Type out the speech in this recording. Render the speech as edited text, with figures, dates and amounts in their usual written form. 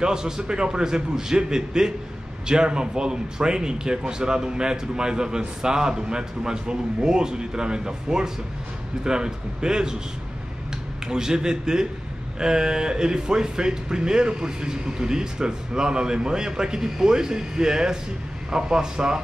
Se você pegar, por exemplo, o GVT, German Volume Training, que é considerado um método mais avançado, um método mais volumoso de treinamento da força, de treinamento com pesos, o GVT ele foi feito primeiro por fisiculturistas lá na Alemanha, para que depois ele viesse a passar.